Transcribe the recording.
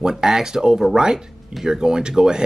When asked to overwrite, you're going to go ahead.